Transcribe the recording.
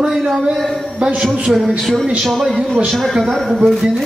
Buna ilave ben şunu söylemek istiyorum. İnşallah yılbaşına kadar bu bölgenin